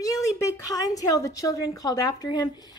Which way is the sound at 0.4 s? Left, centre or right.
Left.